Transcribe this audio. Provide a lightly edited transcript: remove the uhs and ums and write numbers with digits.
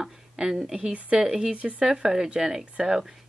And he's just so photogenic. So